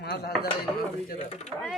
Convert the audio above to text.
মাছ।